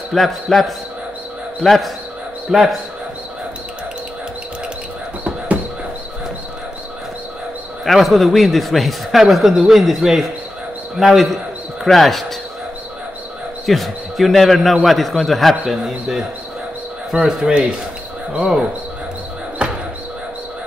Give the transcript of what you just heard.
Blaps, blaps, blaps, blaps. I was going to win this race. I was going to win this race. Now it crashed. You never know what is going to happen in the first race. Oh.